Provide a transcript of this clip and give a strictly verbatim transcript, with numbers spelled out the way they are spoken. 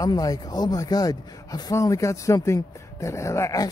I'm like, oh my God, I finally got something that I